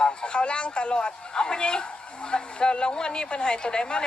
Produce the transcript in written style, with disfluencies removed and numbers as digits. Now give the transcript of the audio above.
เขาล่างตลอด เอาไปไง แล้วงวดนี้เพิ่นให้ตัวใดมา